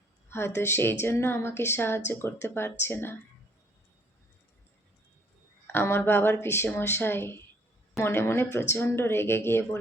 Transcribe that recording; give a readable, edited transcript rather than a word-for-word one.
হয়তো সেই জন্য আমাকে সাহায্য করতে পারছে না। আমার বাবার পিসেমশাই মনে মনে প্রচণ্ড রেগে গিয়ে।